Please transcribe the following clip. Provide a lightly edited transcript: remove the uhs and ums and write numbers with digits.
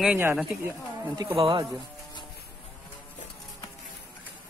Sungainya nanti ke bawah aja.